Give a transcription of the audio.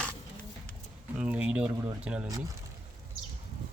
ఈ డోర్ కూడా ఒరిజినల్ ఉంది.